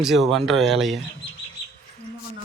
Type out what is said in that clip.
இவ பண்ணுற வேலையை.